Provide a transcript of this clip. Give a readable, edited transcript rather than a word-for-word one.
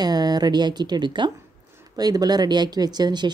റെഡിയാക്കിയിട്ട് എടുക്കാം. അപ്പോൾ ഇതുപോലെ റെഡിയാക്കി വെച്ചതിന് ശേഷം.